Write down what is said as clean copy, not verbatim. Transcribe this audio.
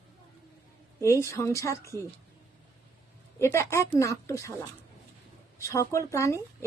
এই সংসার কি? এটা এক নাট্যশালা। সকল প্রাণী।